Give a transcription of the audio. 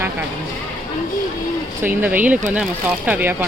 காட்டுங்க. ஸோ இந்த வெயிலுக்கு வந்து நம்ம சாஃப்டாக வியர்.